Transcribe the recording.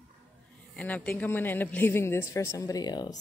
And I think I'm going to end up leaving this for somebody else.